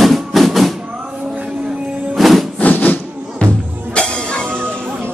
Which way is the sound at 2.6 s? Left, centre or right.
Left.